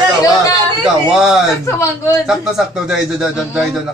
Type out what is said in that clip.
Ikaw, one. Sakto man gud. Sakto, sakto. Jay, jay, jay, jay, jay.